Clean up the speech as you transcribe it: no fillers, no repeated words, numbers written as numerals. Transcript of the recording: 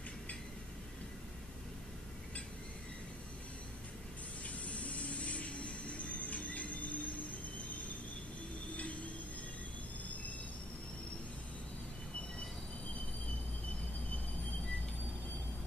(no speech)